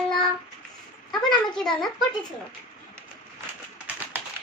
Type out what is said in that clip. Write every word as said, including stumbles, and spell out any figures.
അപ്പൊ നമുക്കിതൊന്ന് പൊട്ടിച്ചു നോക്കാം.